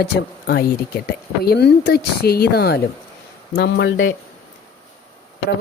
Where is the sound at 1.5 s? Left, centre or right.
Left.